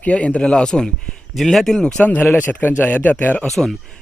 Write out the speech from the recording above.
यंत्रणेला असून जिल्ह्यातील नुकसान झालेल्या शेतकऱ्यांच्या याद्या तयार असून.